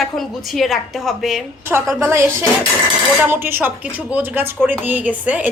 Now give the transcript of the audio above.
এখন গুছিয়ে রাখতে হবে। সকালবেলা এসে মোটামুটি সবকিছু গোছগাছ করে দিয়ে গেছে।